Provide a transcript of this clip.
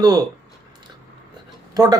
ಒಂದು.